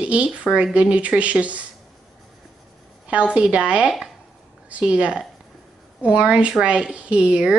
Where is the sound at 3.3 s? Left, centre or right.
Centre.